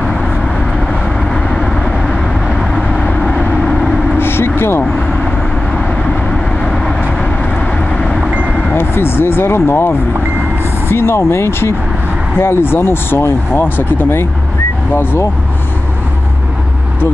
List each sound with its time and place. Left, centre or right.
1.3 s vehicle: centre
4.2 s vehicle: left
8.7 s vehicle: left
10.9 s speech: left